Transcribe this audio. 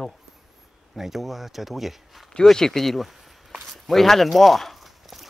Này chú chơi thuốc gì? Chưa xịt cái gì luôn. Mới hai lần bo.